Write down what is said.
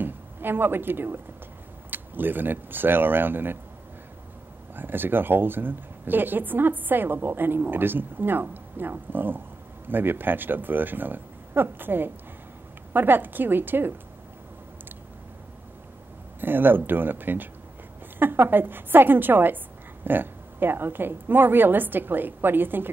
And what would you do with it? Live in it, sail around in it. Has it got holes in it? It's not sailable anymore. It isn't? No, no. Oh, maybe a patched up version of it. Okay. What about the QE2? Yeah, that would do in a pinch. All right, second choice. Yeah. Yeah, okay. More realistically, what do you think you're